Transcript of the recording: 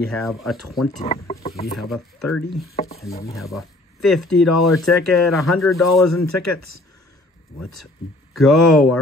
We have a 20, we have a 30, and we have a $50 ticket, $100 in tickets. Let's go. All